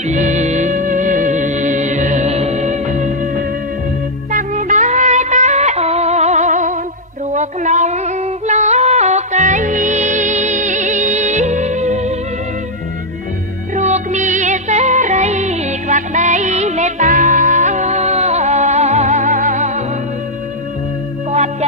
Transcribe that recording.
តាំងដែរតែអូនរស់ក្នុងលោកី រស់គ្មានសេរីខ្វះក្តីមេត្តា គាត់។